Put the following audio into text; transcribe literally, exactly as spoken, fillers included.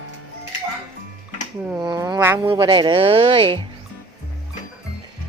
อืมวางมือมาได้เลย